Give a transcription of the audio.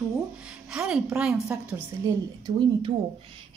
هل ال prime factors لل 22؟